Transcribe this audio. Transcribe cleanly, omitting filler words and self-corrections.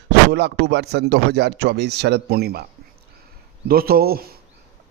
16 अक्टूबर सन 2024 शरद पूर्णिमा। दोस्तों,